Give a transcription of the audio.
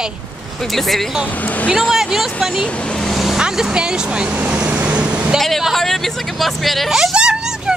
We do, baby. You know what? You know what's funny? I'm the Spanish one. And then Maharia be speaking more Spanish.